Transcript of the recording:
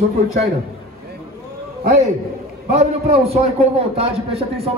From China. Aí, barulho pra um só e com vontade, preste atenção.